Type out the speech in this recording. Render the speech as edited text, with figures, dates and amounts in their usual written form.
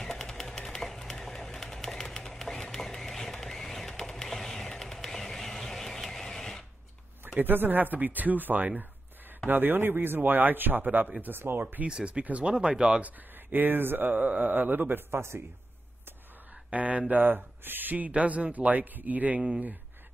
It doesn't have to be too fine. Now, the only reason why I chop it up into smaller pieces, because one of my dogs is a little bit fussy. And she doesn't like eating